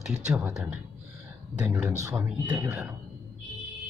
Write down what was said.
తీర్చావా తండ్రి. ధన్యుడను స్వామి, ధన్యుడను.